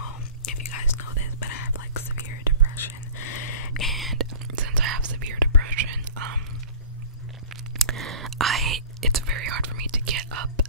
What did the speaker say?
If you guys know this, but I have like severe depression, and since I have severe depression, it's very hard for me to get up.